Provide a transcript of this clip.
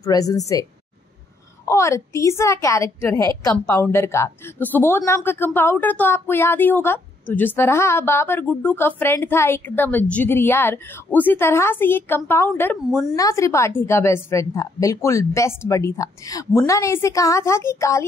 Presence से। और तीसरा कैरेक्टर है कंपाउंडर का। तो सुबोध नाम का कंपाउंडर तो आपको याद ही होगा। तो जिस तरह बाबर गुड्डू का फ्रेंड था एकदम जिगरी यार, उसी तरह से ये कंपाउंडर मुन्ना त्रिपाठी का बेस्ट फ्रेंड था, बिल्कुल बेस्ट बडी था। मुन्ना ने इसे कहा था कि काली